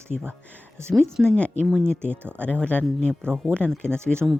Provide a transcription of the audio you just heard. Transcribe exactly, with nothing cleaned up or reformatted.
Зміцнення імунітету, регулярні прогулянки на свіжому.